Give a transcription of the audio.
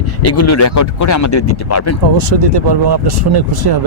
এগুলো রেকর্ড করে আমাদের দিতে পারবেন? অবশ্যই দিতে পারবো, আপনি শুনে খুশি হবেন।